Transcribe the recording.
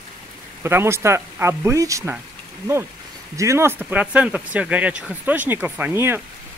Потому что обычно, ну, 90% всех горячих источников, они